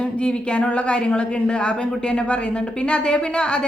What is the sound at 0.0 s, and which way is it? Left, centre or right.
A woman's voice, left.